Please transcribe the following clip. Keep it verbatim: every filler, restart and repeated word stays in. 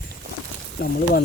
നമ്മൾ.